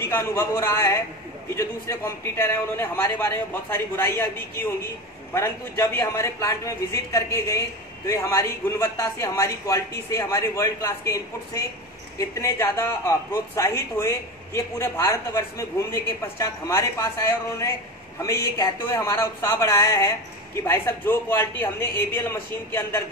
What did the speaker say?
का अनुभव हो रहा है कि जो दूसरे कॉम्पिटिटर हैं उन्होंने हमारे बारे में बहुत सारी बुराइयां भी की होंगी, परंतु जब ये हमारे प्लांट में विजिट करके गए तो ये हमारी गुणवत्ता से, हमारी क्वालिटी से, हमारे वर्ल्ड क्लास के इनपुट से इतने ज़्यादा प्रोत्साहित हुए कि ये पूरे भारतवर्ष में घूमने के पश्चात हमारे पास आए और उन्होंने हमें ये कहते हुए हमारा उत्साह बढ़ाया है कि भाई साहब जो क्वालिटी हमने ABL machine के अंदर।